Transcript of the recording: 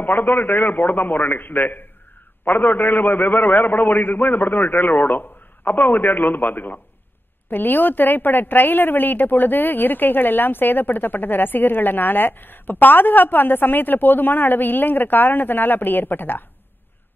படத்தோட ட்ரெய்லர் போட தான் போறோம். நெக்ஸ்ட் டே படத்தோட ட்ரெய்லர் வெவ்வேறு வேற படம் ஓடிட்டு இருக்கும்போது இந்த படத்தோட ட்ரெய்லர் ஓடும். அப்ப அவங்க தியேட்டர்ல வந்து பாத்துக்கலாம். இப்ப லியோ திரைப்பட ட்ரைலர் வெளியிட்ட பொழுது இருக்கைகள் எல்லாம் சேதப்படுத்தப்பட்டது ரசிகர்களால. இப்ப பாதுகாப்பு அந்த சமயத்துல போதுமான அளவு இல்லைங்கிற காரணத்தினால அப்படி ஏற்பட்டதா?